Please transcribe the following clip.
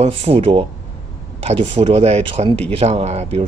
附着，它就附着在船底上啊，比如。